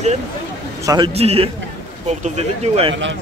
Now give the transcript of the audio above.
Salji eh. Kau betul-betul sejuk kan.